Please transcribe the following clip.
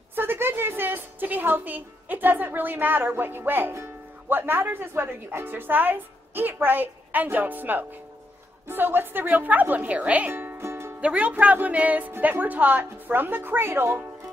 So the good news is, to be healthy, it doesn't really matter what you weigh. What matters is whether you exercise, eat right, and don't smoke. So what's the real problem here, right? The real problem is that we're taught from the cradle